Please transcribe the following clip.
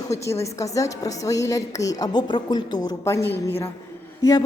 Хотіли сказати про свої ляльки або про культуру, пані Ельміра? Я.